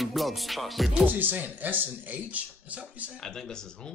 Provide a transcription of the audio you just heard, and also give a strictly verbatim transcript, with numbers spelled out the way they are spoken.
Blogs. Who's he saying? S and H? Is that what he's saying? I think that's his home.